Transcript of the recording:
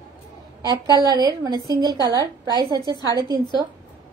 এক কালারের, মানে single colour, price আছে 350।